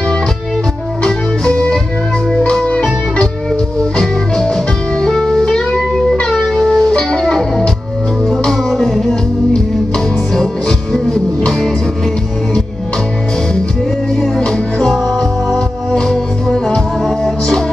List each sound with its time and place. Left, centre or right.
1.0 s music: centre
5.1 s music: centre
14.1 s music: centre